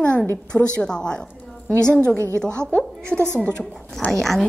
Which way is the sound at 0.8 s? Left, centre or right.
Centre.